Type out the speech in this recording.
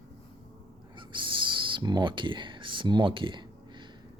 Смокі, Смокі.